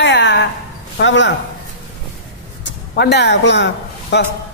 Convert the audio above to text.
வா போலாம். வாடா போலாம் வா.